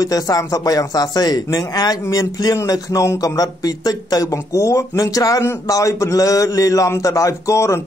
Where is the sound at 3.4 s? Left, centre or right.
Left.